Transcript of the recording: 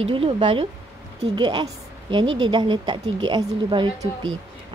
Dulu baru 3S. Yang ni dia dah letak 3S dulu baru 2P.